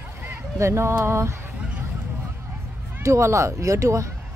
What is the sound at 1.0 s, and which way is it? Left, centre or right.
Fowl, right.